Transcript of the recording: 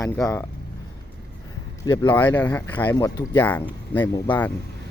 านก็ เรียบร้อยแล้วนะฮะขายหมดทุกอย่างในหมู่บ้าน